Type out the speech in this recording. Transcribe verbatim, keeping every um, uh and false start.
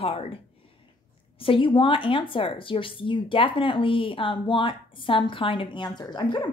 Card. So you want answers. You're, you definitely um, want some kind of answers. I'm gonna